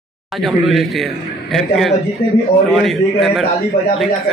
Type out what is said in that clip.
आज हम लोग देखते हैं। मैं चाहूंगा जितने भी ऑडियंस देख रहे हैं, ताली बजा बजा।